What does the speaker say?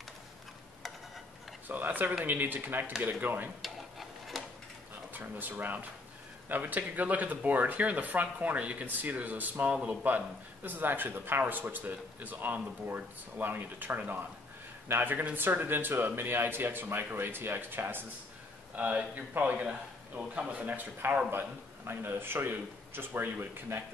So that's everything you need to connect to get it going. I'll turn this around. Now if we take a good look at the board, here in the front corner you can see there's a small little button. This is actually the power switch that is on the board, allowing you to turn it on. Now if you're going to insert it into a Mini ITX or Micro ATX chassis, you're probably going to, it will come with an extra power button, and I'm going to show you just where you would connect